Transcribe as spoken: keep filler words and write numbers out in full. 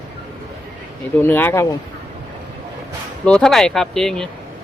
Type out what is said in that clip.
นี่ดูเนื้อครับผม โลเท่าไหร่ครับเจ๊อย่างเงี้ย